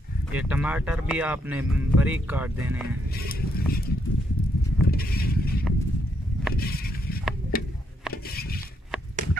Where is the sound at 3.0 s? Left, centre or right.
Left.